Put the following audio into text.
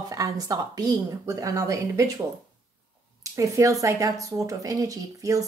And start being with another individual. It feels like that sort of energy. It feels